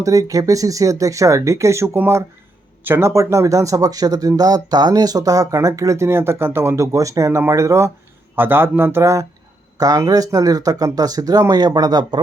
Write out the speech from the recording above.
KPCC ಅಧ್ಯಕ್ಷ DK Shivakumar Channapatna ವಿಧಾನಸಭಾ ಕ್ಷೇತ್ರದಿಂದ ತಾನೇ ಸ್ವತಃ ಕಣಕ್ಕಿಳಿತೀನಿ ಅಂತಕ್ಕಂಥ ಒಂದು ಘೋಷಣೆಯನ್ನು ಮಾಡಿದರು. ಅದಾದ ನಂತರ ಕಾಂಗ್ರೆಸ್ನಲ್ಲಿರ್ತಕ್ಕಂಥ ಸಿದ್ದರಾಮಯ್ಯ ಬಣದ.